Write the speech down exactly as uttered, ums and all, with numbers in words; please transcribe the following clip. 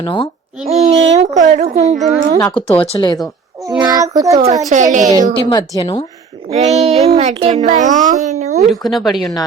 నేనేం కోరుకుందును నాకు తోచలేదు. నాకు తోచలేదు. రెంటి మధ్యను రెండు మధ్యను ఇరుకునబడి ఉన్నాను.